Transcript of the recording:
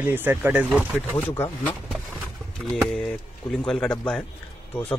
इस साइड का dashboard fit हो चुका है ना, ये कूलिंग कॉइल का डब्बा है, तो सब।